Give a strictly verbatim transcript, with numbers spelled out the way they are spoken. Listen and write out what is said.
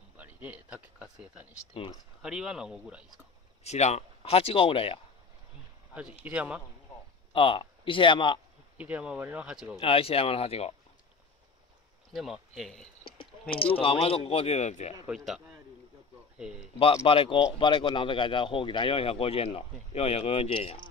針で竹かす餌にしてます。針は何号ぐらいですか？知らん。はち号ぐらいや。はち、伊勢山？ああ、伊勢山。伊勢山針のはち号。ああ、伊勢山のはち号。でも、えー、ミンチカゴにこういった、えー、ババレコ、バレコなんて書いてあるほうきだ、よんひゃくごじゅうえんの。よんひゃくよんじゅうえんや。